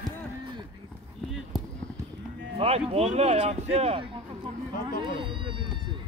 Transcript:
Qayt, bolalar, yaxshi.